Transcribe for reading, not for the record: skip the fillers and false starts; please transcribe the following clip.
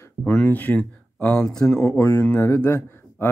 Onun için altın oyunları da.